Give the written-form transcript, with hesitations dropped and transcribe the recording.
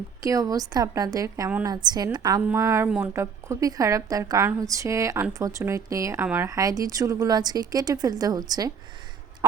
কী অবস্থা আপনাদের, কেমন আছেন? আমার মনটা খুবই খারাপ, তার কারণ হচ্ছে আনফর্চুনেটলি আমার হাইদির চুলগুলো আজকে কেটে ফেলতে হচ্ছে।